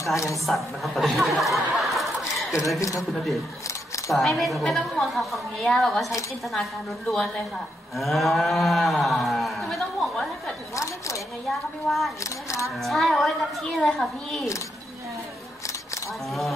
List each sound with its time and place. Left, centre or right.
0.0 s speech: left
0.5 s speech: centre
2.8 s speech: left
4.1 s a woman's voice: centre
7.9 s cattle: centre
10.8 s camera: left
11.4 s a woman's voice: centre
12.2 s speech: left
12.7 s a woman's voice: centre
16.3 s a woman's voice: centre